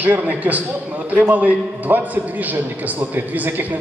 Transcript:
Жирних кислот ми отримали 22 жирні кислоти, дві з яких не